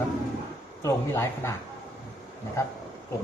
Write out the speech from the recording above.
โกร่งมีหลายขนาด นะครับโกร่ง